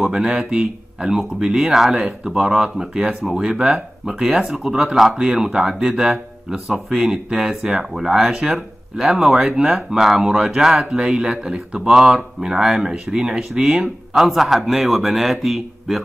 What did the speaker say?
وبناتي المقبلين على اختبارات مقياس موهبة، مقياس القدرات العقلية المتعددة للصفين التاسع والعاشر. الآن موعدنا مع مراجعة ليلة الاختبار من عام 2020. أنصح أبنائي وبناتي.